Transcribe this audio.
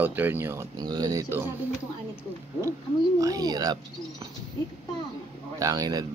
Router nyo, ganito. Sabi mo itong anit ko. Amoy mo. Mahirap. Dito pa. Tangin.